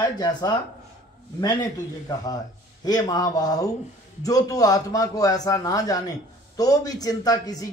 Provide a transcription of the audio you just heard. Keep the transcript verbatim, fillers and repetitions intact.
है जैसा मैंने तुझे कहा है। हे महाबाहु, जो तू आत्मा को ऐसा ना जाने तो भी चिंता किसी।